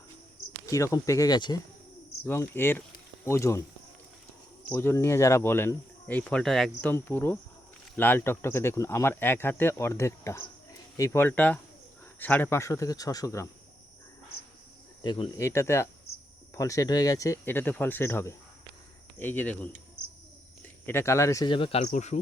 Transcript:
কীরকম পেকে গেছে এবং এর ওজন নিয়ে যারা বলেন, এই ফলটা একদম পুরো লাল টকটকে। দেখুন আমার এক হাতে অর্ধেকটা। এই ফলটা 550 থেকে 600 গ্রাম। দেখুন এটাতে ফল সেট হয়ে গেছে, এটাতে ফল সেট হবে। এই যে দেখুন, এটা কালার এসে যাবে কাল পরশু।